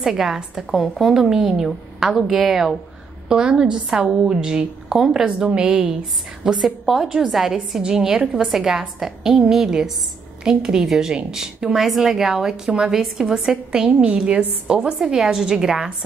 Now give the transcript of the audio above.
Você gasta com condomínio, aluguel, plano de saúde, compras do mês, você pode usar esse dinheiro que você gasta em milhas. É incrível, gente. E o mais legal é que uma vez que você tem milhas, ou você viaja de graça,